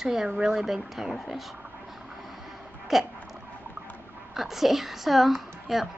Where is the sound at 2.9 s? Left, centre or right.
Centre.